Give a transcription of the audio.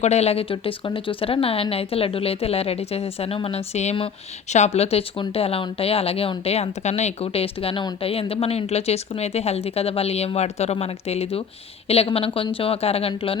కూడా ఇలాగే చుట్టేసుకోండి. చూసారా, నేను అయితే లడ్డూలు అయితే ఇలా రెడీ చేసేసాను. మనం సేమ్ షాప్లో తెచ్చుకుంటే ఎలా ఉంటాయో అలాగే ఉంటాయి, అంతకన్నా ఎక్కువ టేస్ట్గానే ఉంటాయి. ఎందుకు మనం ఇంట్లో చేసుకునేవి అయితే హెల్తీ కదా, వాళ్ళు ఏం వాడతారో మనకు తెలీదు. ఇలాగ మనం కొంచెం ఒక అరగంటలోనే.